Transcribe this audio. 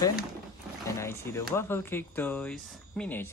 And I see the waffle cake toys miniature.